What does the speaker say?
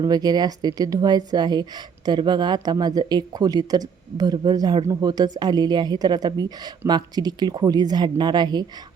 वगैरे असते ते धुवायचं आहे. तर बघा, आता माझं एक खोली तर भरभर झाडून होतच आलेली आहे. तर आता मी मागची देखील खोली झाडणार आहे.